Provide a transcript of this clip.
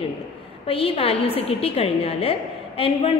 അപ്പോൾ ഈ വാല്യൂസ് കിട്ടിക്കഴിഞ്ഞാൽ N1.